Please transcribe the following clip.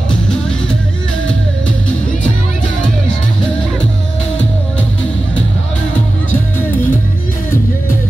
I cały też.